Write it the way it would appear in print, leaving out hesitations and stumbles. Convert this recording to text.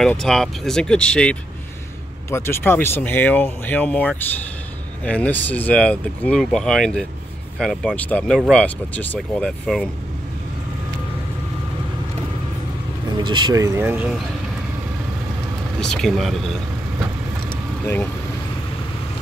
Vinyl top is in good shape, but there's probably some hail marks, and this is the glue behind it kind of bunched up. No rust, but just like all that foam. Let me just show you the engine. This came out of the thing.